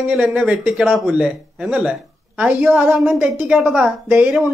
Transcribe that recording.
എന്നെ വെട്ടിക്കടാ പുല്ലേ എന്നല്ലേ? അയ്യോ, അത് അണ്ണൻ തെറ്റിക്കേട്ടതാ. ധൈര്യം.